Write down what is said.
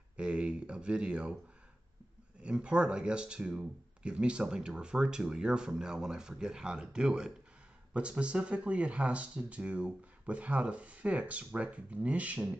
a video, in part, I guess, to give me something to refer to a year from now when I forget how to do it. But specifically, it has to do with how to fix recognition